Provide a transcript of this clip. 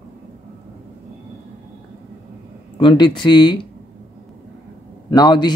23. Now this